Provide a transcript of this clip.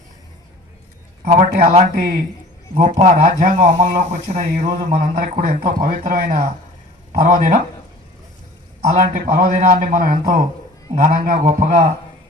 కాబట్టి అలాంటి గొప్ప రాజ్యాంగం అమల్లోకి వచ్చిన ఈరోజు మనందరికీ కూడా ఎంతో పవిత్రమైన పర్వదినం. అలాంటి పర్వదినాన్ని మనం ఎంతో ఘనంగా గొప్పగా.